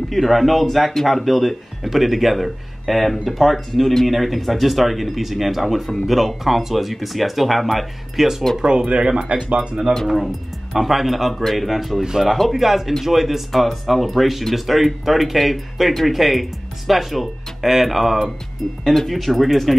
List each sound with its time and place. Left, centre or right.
0.1 s speech: centre
8.5 s speech: right
10.0 s speech: centre